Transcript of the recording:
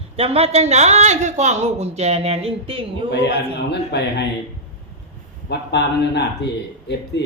จำว่าจังได๋คือคล้องลูกกุญแจแน่นอิงติ้งอยู่ ไปอันเอาเงินไปให้วัดป่ามนนาถที่ FC